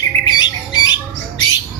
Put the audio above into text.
(no speech)